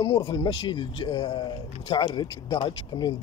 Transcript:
الأمور في المشي المتعرج، الدرج، تمرين.